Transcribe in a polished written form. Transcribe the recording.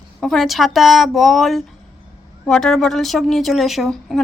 ওখানে ছাতা, বল, water bottle সব নিয়ে চলে এসো। এখানে।